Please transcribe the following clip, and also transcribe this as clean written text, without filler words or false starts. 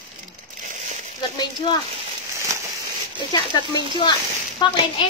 Giật mình chưa? Được chưa? Giật mình chưa ạ? Khoác lên.